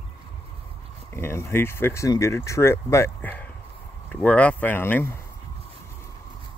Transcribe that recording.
And he's fixing to get a trip back to where I found him.